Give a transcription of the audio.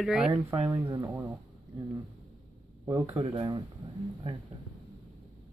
Right? Iron filings and oil. In oil-coated iron filings.